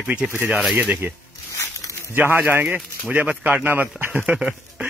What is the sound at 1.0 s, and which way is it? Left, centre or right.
Speech, right.